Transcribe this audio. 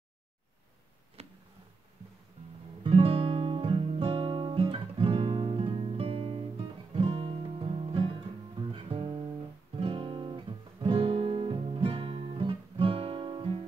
(no speech)